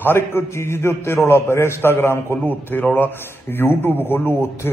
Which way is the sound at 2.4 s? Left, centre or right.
Left.